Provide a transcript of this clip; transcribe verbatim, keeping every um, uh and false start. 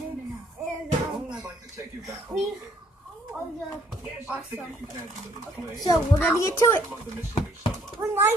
And um, we are the awesome. Okay, so we're gonna get to it. When my